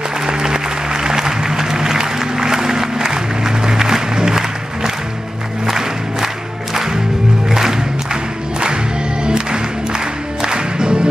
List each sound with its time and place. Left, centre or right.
0.3 s applause: right
5.7 s music: centre
9.2 s music: right